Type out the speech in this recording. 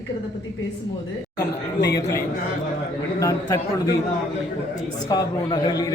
இருக்கிறத பற்றி பேசும்போது நேயர்களே, நான் தற்பொழுது ஸ்கார்பரோ நகரில்.